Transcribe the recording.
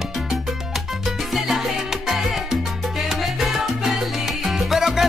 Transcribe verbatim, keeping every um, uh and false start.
Dice la gente que me veo feliz. Pero que